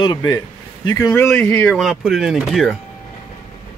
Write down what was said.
Little bit. You can really hear it when I put it in the gear.